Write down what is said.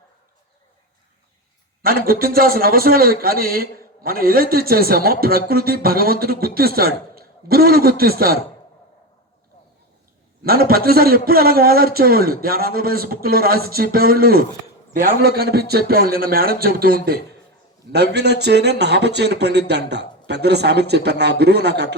నన్ను గుర్తించాల్సిన అవసరం లేదు. కానీ మనం ఏదైతే చేశామో ప్రకృతి భగవంతుడు గుర్తిస్తాడు, గురువులు గుర్తిస్తారు. నన్ను ప్రతిసారి ఎప్పుడు అలాగ ఓదార్చేవాళ్ళు. ధ్యానాంధ్రప్రదేశ్ బుక్లో రాసి చెప్పేవాళ్ళు, ధ్యానంలో కనిపించి చెప్పేవాళ్ళు. నిన్న మేడం చెబుతూ ఉంటే నవ్విన చేనే నాప చేను పండిద్దంట పెద్దల సామెత చెప్పారు. నా గురువు నాకు అట్లా.